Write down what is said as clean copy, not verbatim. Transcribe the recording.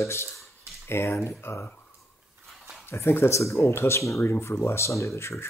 And I think that's the Old Testament reading for the last Sunday of the church.